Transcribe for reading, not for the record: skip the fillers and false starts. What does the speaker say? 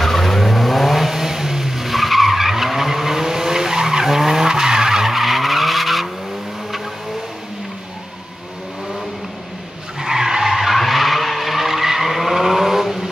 (no speech)